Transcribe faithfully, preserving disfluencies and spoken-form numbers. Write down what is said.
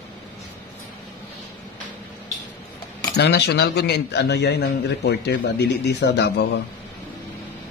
Nang national gud nga ano yay ng reporter ba dili di sa Davao ha.